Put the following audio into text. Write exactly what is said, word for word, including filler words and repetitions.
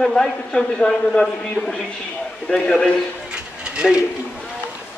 Lijkt het zo te zijn naar die vierde positie in deze race negentien.